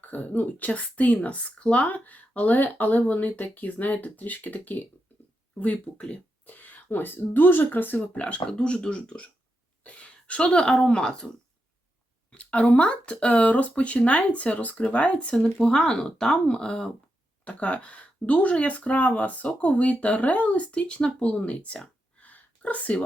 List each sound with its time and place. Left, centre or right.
0.0 s speech: left
8.2 s speech: left
12.3 s speech: left
17.4 s speech: left
22.2 s a sound: left